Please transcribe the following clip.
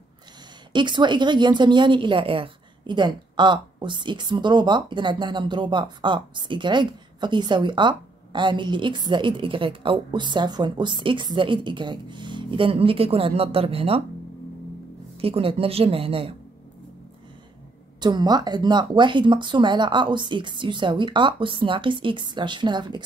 X و Y ينتميان إلى R. إذا A أس X مضروبة، إذا عندنا هنا مضروبة في A أس Y، فكيساوي A عامل ل X زائد Y، أو أس، عفوا، أس X زائد Y. إذا ملي كيكون عندنا الضرب هنا كيكون عندنا الجمع هنايا. ثم عندنا واحد مقسوم على A أس X يساوي A أس ناقص X، شفناها في.